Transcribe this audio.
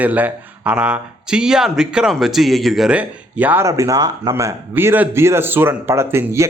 இல்லை. ஆனால் சியான் விக்ரம் வச்சு இயக்கியிருக்காரு. யார் அப்படின்னா நம்ம வீர தீர சூரன் படத்தின்.